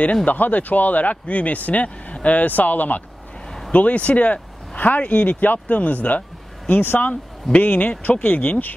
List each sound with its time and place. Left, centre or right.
0.0 s speech: left
7.5 s speech: left